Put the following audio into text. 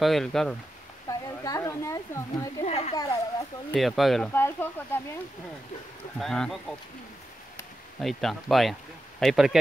Apague el carro. Apague el carro, Nelson, no es que está cara la gasolina. Sí, apáguelo. Apaga el foco también. Ajá. Ahí está, vaya. Ahí para qué.